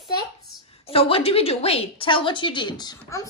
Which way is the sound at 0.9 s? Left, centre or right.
Left.